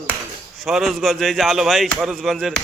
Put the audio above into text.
সরোজগঞ্জ। এই যে আলো ভাই সরোজগঞ্জের।